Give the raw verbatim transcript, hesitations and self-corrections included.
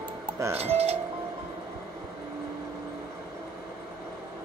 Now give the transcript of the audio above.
Uh.